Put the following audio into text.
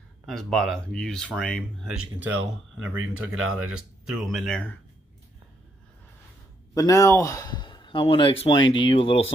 I just bought a used frame, as you can tell. I never even took it out. I just threw them in there. But now I want to explain to you a little